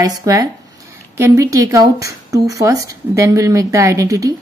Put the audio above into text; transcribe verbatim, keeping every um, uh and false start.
Square. Can we take out two first, then we'll make the identity.